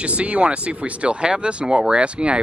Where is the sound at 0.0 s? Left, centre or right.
Right.